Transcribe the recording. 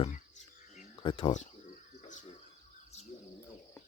ค่อยถอด